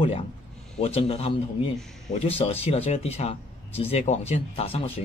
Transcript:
良。我征得他们同意，我就舍弃了这个地差，直接管线打上了水。